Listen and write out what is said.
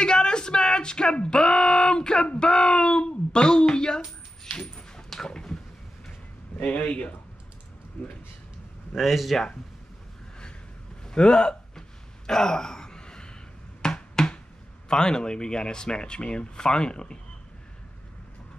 Got a smash! Kaboom! Kaboom! Booyah! Shoot. Cold. There you go. Nice. Nice job. Finally, we got a smash, man. Finally.